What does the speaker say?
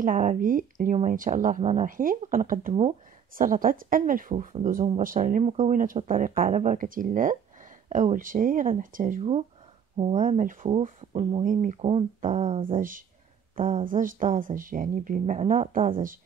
العربي. اليوم ان شاء الله الرحمن الرحيم غنقدموا سلطة الملفوف. ندوزو مباشرة للمكونات والطريقة على بركة الله. أول شيء غنحتاجوه هو ملفوف، والمهم يكون طازج طازج طازج، يعني بمعنى طازج.